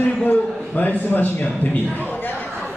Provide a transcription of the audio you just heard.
들고 말씀하시면 됩니다.